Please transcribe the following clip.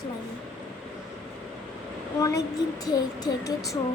লাগে। অনেকদিন থেকেছো।